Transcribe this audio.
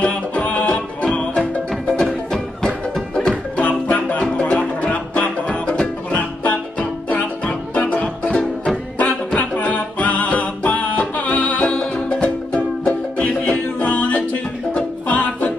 If you run into 5 foot.